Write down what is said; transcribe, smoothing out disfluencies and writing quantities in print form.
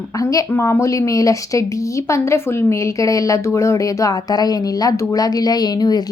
ಹಾಗೆ ಮಾಮೂಲಿ ಮೇಲಷ್ಟೇ, ಡೀಪ್ ಅಂದರೆ ಫುಲ್ ಮೇಲ್ಗಡೆ ಎಲ್ಲ ಧೂಳು ಹೊಡೆಯೋದು ಆ ಥರ ಏನಿಲ್ಲ, ಧೂಳ ಗಿಳ ಏನೂ ಇರಲಿಲ್ಲ.